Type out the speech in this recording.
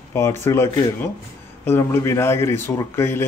പാർട്സുകളൊക്കെ ആയിരുന്നു. അത് നമ്മൾ വിനാഗിരി സുർക്കയിൽ.